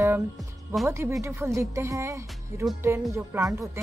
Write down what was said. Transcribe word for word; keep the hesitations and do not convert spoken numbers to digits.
बहुत ही ब्यूटीफुल दिखते हैं रूट ट्रेन जो प्लांट होते हैं।